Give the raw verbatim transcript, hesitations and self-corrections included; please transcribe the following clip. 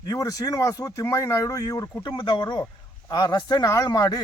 ಇವರು ಶ್ರೀನಿವಾಸು, ತಿಮ್ಮಯ್ಯ ನಾಯ್ಡು, ಇವ್ರ ಕುಟುಂಬದವರು ಆ ರಸ್ತೆನ ಹಾಳು ಮಾಡಿ.